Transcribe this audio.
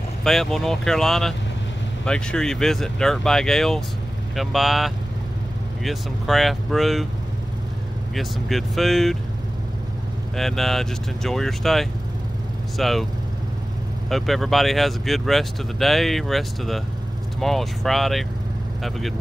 Fayetteville, North Carolina, make sure you visit Dirtbag Ales. Come by, get some craft brew, get some good food, and just enjoy your stay. So, hope everybody has a good rest of the day, tomorrow's Friday. Have a good